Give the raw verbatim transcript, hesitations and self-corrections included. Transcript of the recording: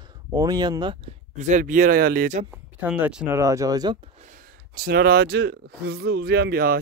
Onun yanına güzel bir yer ayarlayacağım. Bir tane daha çınar ağacı alacağım. Çınar ağacı hızlı uzayan bir ağaç.